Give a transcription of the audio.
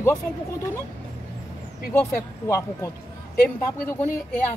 Piga w fè l pou kont ou non. Piga w fè kou a pou kont ou. E m pa prete w konnen e.